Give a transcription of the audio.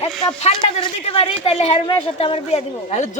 একটা ফান্ডা ধরে দিতে পারি, তাহলে হের মেয়ের সাথে আমার বিয়ে দিব। তাহলে।